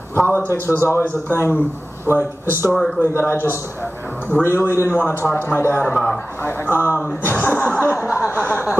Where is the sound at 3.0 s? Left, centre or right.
Left.